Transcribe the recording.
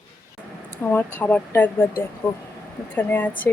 আমার খাবারটা একবার দেখো, এখানে আছে।